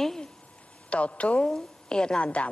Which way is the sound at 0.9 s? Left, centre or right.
Left.